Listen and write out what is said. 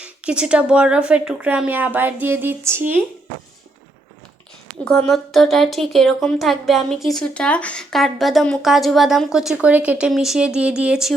কিছুটা বরফের টুকরা আমি আবার দিয়ে দিচ্ছি। ঘনত্বটা ঠিক এরকম থাকবে। আমি কিছুটা কাঠবাদাম ও কাজু বাদাম কুচি করে কেটে মিশিয়ে দিয়ে দিয়েছি।